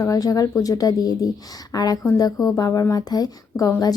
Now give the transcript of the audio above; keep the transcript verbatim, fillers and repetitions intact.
সকাল সকাল পুজোটা দিয়ে দিই। আর এখন দেখো বাবার মাথায় গঙ্গা।